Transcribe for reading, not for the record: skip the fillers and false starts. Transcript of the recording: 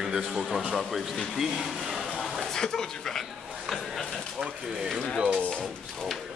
This Photon Shockwave sneak peek. I told you, man. Okay, here we go. Oh my.